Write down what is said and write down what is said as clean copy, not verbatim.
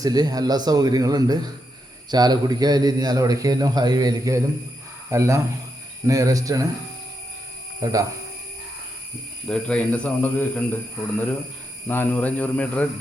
എല്ലാ സൗകര്യങ്ങളുണ്ട്. ചാലക്കുടിക്കായാലും ഇരിഞ്ഞാലക്കുടയ്ക്കായാലും ഹൈവേയിലേക്കായാലും എല്ലാം നിയറസ്റ്റാണ് കേട്ടോ. ഇത് ട്രെയിനിന്റെ സൗണ്ടൊക്കെ കേൾക്കുന്നുണ്ട്. ഇവിടുന്നൊരു 400-500 മീറ്റർ.